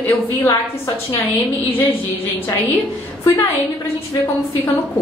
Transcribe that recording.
Eu vi lá que só tinha M e GG, gente. Aí fui na M pra gente ver como fica no corpo.